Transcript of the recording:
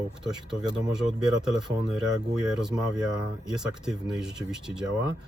Ktoś, kto wiadomo, że odbiera telefony, reaguje, rozmawia, jest aktywny i rzeczywiście działa.